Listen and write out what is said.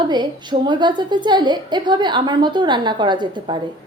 তবে সময় বাঁচাতে চাইলে এভাবে আমার মতো রান্না করা যেতে পারে।